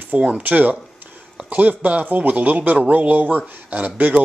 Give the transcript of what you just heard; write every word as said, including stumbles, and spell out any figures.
Form tip, a cliff baffle with a little bit of rollover, and a big old